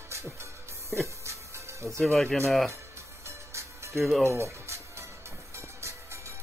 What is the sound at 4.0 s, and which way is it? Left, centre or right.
Speech, centre.